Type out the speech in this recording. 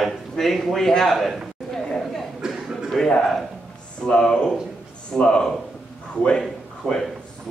I think we have it. Okay. We have slow, slow, quick, quick.